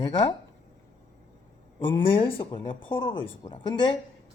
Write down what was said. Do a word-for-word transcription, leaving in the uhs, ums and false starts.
내가 얽매여 있었구나. 내가 포로로 있었구나. 근데.